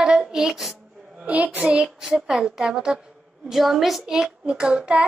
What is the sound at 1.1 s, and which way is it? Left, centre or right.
A woman's voice, right.